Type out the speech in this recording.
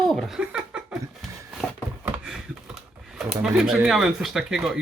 Dobra. To tam No wiem, że miałem coś takiego.